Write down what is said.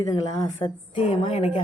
இதுங்களா சத்தியமாக எனக்கு.